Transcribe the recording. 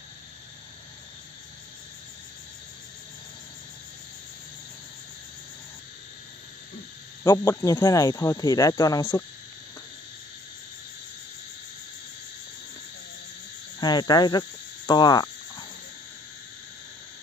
Gốc bích như thế này thôi thì đã cho năng suất. Hai trái rất to.